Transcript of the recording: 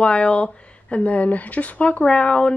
While and then just walk around.